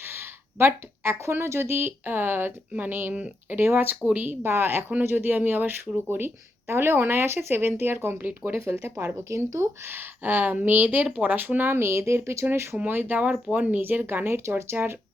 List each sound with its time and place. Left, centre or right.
0.0 s a woman's voice: right
8.2 s speech: right
8.5 s speech: right
9.3 s speech: right
9.8 s speech: right
12.9 s speech: right
13.2 s speech: right